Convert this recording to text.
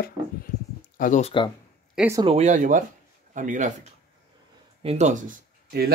A 2K. Eso lo voy a llevar a mi gráfico. Entonces, el